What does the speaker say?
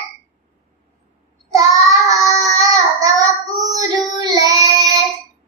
Taha, Tava purule.